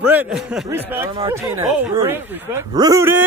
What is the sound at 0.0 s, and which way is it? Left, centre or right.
Speech, centre.